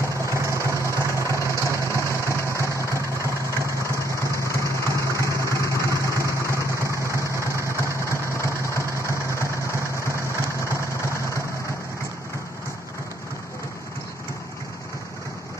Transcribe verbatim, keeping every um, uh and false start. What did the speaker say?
(no speech)